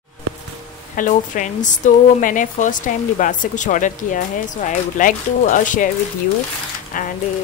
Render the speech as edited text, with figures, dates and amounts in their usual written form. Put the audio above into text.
Hello friends, तो मैंने first time लिबास से कुछ ऑर्डर किया है, so I would like to share with you and.